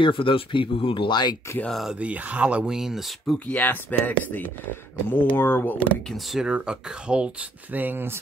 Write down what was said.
Here for those people who like the Halloween, the spooky aspects, the more what we would consider occult things.